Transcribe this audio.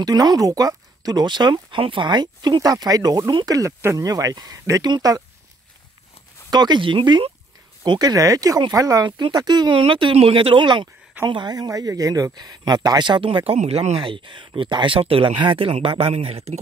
Tôi nóng ruột quá, tôi đổ sớm. Không phải, chúng ta phải đổ đúng cái lịch trình như vậy để chúng ta coi cái diễn biến của cái rễ, chứ không phải là chúng ta cứ nói tôi 10 ngày tôi đổ một lần. Không phải vậy được. Mà tại sao chúng phải có 15 ngày? Rồi tại sao từ lần 2 tới lần 3, 30 ngày là chúng